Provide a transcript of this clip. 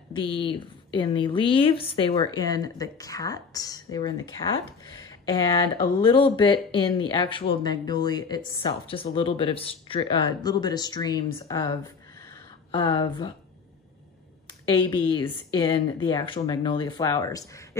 In the leaves, they were in the cat, and a little bit in the actual magnolia itself, just a little bit of streams of ABs in the actual magnolia flowers.